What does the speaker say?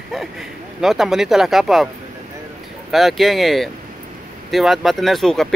No, tan bonitas las capas. Cada quien va a tener su capita.